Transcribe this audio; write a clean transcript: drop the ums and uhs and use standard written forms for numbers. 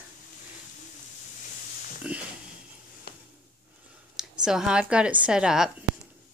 So how I've got it set up.